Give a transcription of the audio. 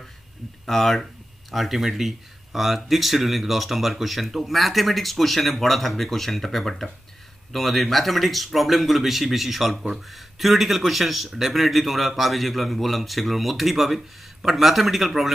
আর ultimately দিক scheduling 10 নম্বর question. তো mathematics কোশ্চেনে ভরা থাকবে কোশ্চেনটা, পেপারটা। তোমাদের ম্যাথামেটিক্স প্রবলেমগুলো বেশি বেশি সলভ করো। Theoretical questions definitely তোমরা পাবে, যেগুলো আমি বললাম সেগুলোর মধ্যেই পাবে, but mathematical problem.